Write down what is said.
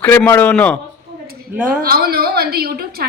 Subscribe ಮಾಡೋನು. ಅವನು ಒಂದು ಯೂಟ್ಯೂಬ್.